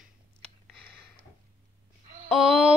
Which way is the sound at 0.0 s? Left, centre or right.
Centre.